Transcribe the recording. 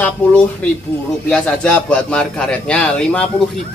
Rp50.000 saja buat Margaretnya, 50.000.